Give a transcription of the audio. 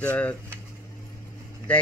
The